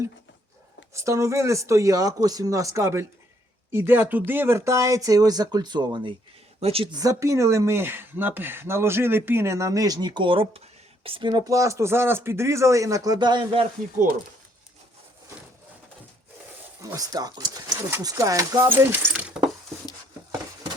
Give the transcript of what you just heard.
Встановили стояк, ось у нас кабель іде туди, вертається і ось закольцований. Значить, запінили ми, наложили піни на нижній короб з пінопласту. Зараз підрізали і накладаємо верхній короб. Ось так от. Пропускаємо кабель.